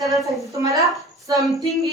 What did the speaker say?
करायला सांगितलं तुम्हाला? समथिंग.